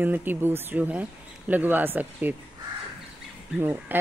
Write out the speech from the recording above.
Immunity boost जो है लगवा सकते हो।